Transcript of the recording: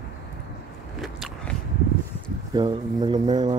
Yeah,